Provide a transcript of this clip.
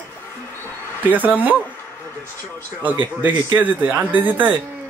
ঠিক আছে আম্মু? ওকে, দেখি কে জিতে, আন্টি জিতে।